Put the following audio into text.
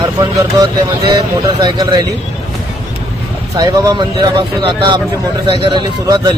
अर्पण करतो, ते म्हणजे मोटरसायकल रॅली. साईबाबा मंदिरापासून आता आमची मोटरसायकल रॅली सुरुवात झाली.